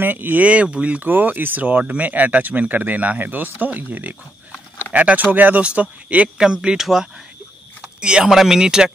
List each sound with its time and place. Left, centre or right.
0.0 s speech: right
1.0 s speech: right
6.3 s speech: centre